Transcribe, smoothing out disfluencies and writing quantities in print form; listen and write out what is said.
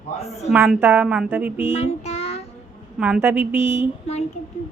Manta, Manta Bibi. Manta. Manta Bibi. Manta.